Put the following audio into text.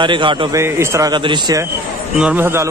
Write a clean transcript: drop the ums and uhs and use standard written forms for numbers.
सारे घाटों पे इस तरह का दृश्य है। नॉर्मल श्रद्धालु।